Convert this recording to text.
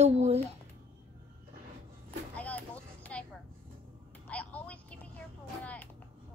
I got a golden sniper. I always keep it here for when I.